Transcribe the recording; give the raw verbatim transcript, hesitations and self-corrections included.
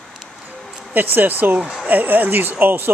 It says so, at least also.